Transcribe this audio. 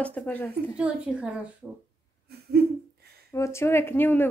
Пожалуйста, пожалуйста. Все очень хорошо. Вот человек не унывает.